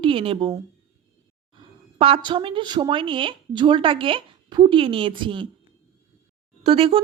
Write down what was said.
ফুটিয়ে নেব। 5-6 মিনিট সময় নিয়ে ঝোলটাকে ফুটিয়ে নিয়েছি। তো দেখুন।